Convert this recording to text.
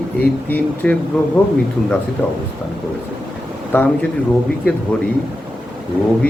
এই তিনটে গ্রহ মিথুন রাশিতে অবস্থান করেছে। তা আমি যদি রবিকে ধরি, রবি।